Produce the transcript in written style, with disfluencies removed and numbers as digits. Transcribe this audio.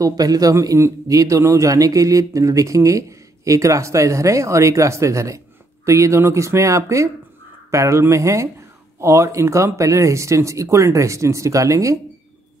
तो पहले तो हम ये दोनों जाने के लिए देखेंगे, एक रास्ता इधर है और एक रास्ता इधर है, तो ये दोनों किस में है आपके पैरेलल में है, और इनका हम पहले resistance, equivalent resistance निकालेंगे।